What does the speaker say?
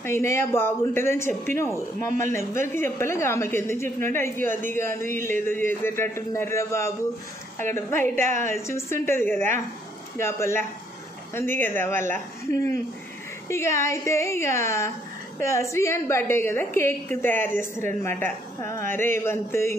ఇనయ బాగుంటుందని చెప్పినావు, మమ్మల్ని ఎవ్వరికి చెప్పలే, ఆమెకి ఎందుకు చెప్పినావు అంటే అయ్యో అది కాదు వీళ్ళు ఏదో చేసేటట్టున్నారా బాబు, అక్కడ బయట చూస్తుంటుంది కదా గాపల్లా ఉంది కదా వాళ్ళ. ఇక అయితే ఇక శ్రీయాన్ బర్త్డే కదా, కేక్ తయారు చేస్తారనమాట రేవంత్.